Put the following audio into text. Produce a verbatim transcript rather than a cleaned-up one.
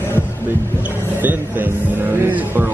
This big fin thing, you know, he's for a